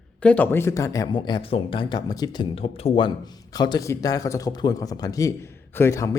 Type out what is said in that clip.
ก็เลยตอบว่านี่คือการแอบมองแอบส่งการกลับมาคิดถึงทบทวน เขาจะคิดได้เขาจะทบทวนความสัมพันธ์ที่เคยทำไม่